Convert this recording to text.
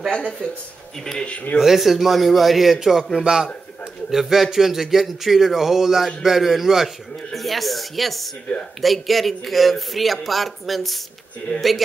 Benefits. Well, this is Mommy right here talking about the veterans are getting treated a whole lot better in Russia. Yes. They getting free apartments, big.